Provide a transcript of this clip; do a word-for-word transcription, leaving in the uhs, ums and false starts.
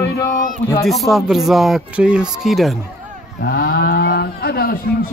Ladislav Brzák, přeji hezký den. Tak a další.